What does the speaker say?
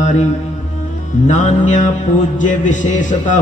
नान्या पूज्य विशेषतः।